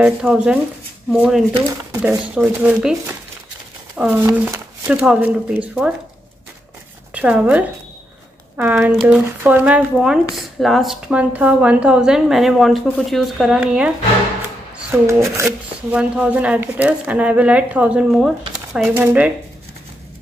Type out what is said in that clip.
Add 1000 more into this, so it will be 2000 rupees for travel. And for my wants, last month था 1000, मैंने wants में कुछ use करा नहीं है, so it's 1000 as it is, and I will add 1000 more, 500.